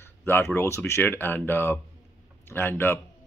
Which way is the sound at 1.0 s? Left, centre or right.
Left.